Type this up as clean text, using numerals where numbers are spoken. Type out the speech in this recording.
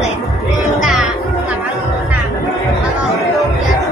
Enggak malu. Nah, kalau untuk